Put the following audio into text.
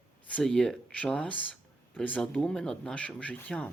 Це є час призадуми над нашим життям.